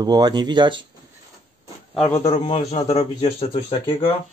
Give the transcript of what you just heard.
Było ładnie widać. Albo można dorobić jeszcze coś takiego.